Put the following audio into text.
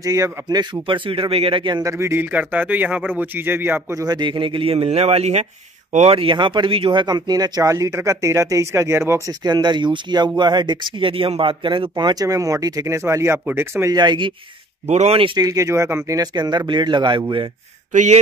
चाहिए, अपने super seeder वगैरह के अंदर भी डील करता है, तो यहाँ पर वो चीज़ें भी आपको जो है देखने के लिए मिलने वाली हैं। और यहाँ पर भी जो है कंपनी ने 4 लीटर का 13-23 का गियर बॉक्स इसके अंदर यूज़ किया हुआ है। डिस्क की यदि हम बात करें तो 5 mm मोटी थिकनेस वाली आपको डिस्क मिल जाएगी। बोरॉन स्टील के जो है कंपनी ने इसके अंदर ब्लेड लगाए हुए हैं। तो ये